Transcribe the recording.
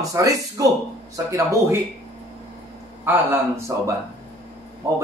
Sa risgo sa kinabuhi alang sa uban. Mao.